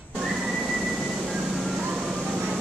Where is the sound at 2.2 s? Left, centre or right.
Right.